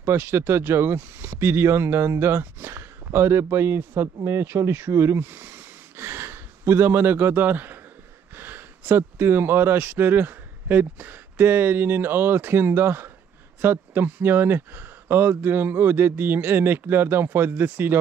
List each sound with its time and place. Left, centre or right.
0.0 s speech: right